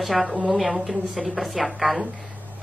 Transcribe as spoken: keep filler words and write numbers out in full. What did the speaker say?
Syarat umum yang mungkin bisa dipersiapkan.